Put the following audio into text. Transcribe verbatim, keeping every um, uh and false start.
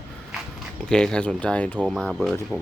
โอเค ใครสนใจโทรมาเบอร์ที่ผม